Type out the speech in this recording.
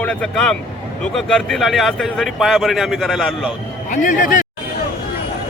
होण्याचं काम लोक करतील आणि आज त्याच्यासाठी पायाभरणी आम्ही करायला आलेलो आहोत. अनिल.